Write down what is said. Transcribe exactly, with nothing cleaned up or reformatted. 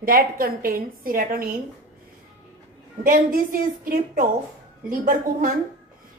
That contains serotonin. Then this is crypt of Lieberkuhn.